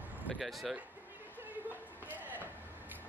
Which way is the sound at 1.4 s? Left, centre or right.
Right.